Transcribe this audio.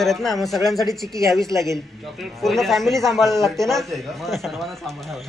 आहेत ना, मग सगळ्यांसाठी चिक्की घ्यावीच लागेल. पूर्ण फॅमिली सांभाळायला लागते ना. सर्वांना सांभाळावं.